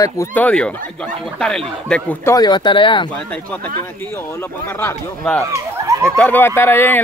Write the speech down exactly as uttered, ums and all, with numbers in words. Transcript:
De custodio. Yo aquí voy a estar, Elías. De custodio va a estar allá. Con esta hipota que ven aquí, yo lo puedo amarrar yo. Va. Estuardo va a estar ahí en el